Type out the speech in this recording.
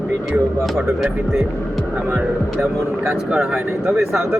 Video বা ফটোগ্রাফিতে আমার তেমন কাজ করা হয় নাই। তবে সাউথ